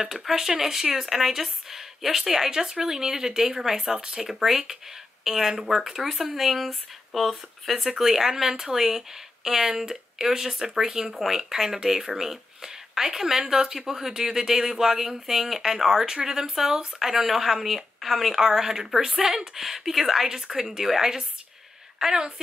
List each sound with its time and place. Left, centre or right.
0.0 s speech: centre